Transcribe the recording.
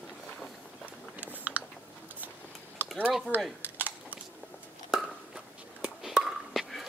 0-3.